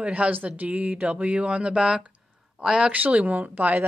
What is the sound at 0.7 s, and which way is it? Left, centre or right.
Mantra, right.